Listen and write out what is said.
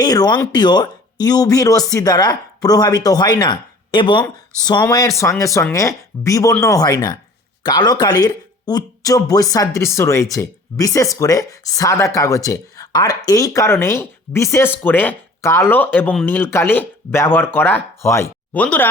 এই রঙটিও ইউভি রশ্মি দ্বারা প্রভাবিত হয় না এবং সময়ের সঙ্গে সঙ্গে বিবর্ণ হয় না। কালো কালির উচ্চ বৈসাদৃশ্য রয়েছে, বিশেষ করে সাদা কাগজে। আর এই কারণেই বিশেষ করে কালো এবং নীল কালি ব্যবহার করা হয়। বন্ধুরা।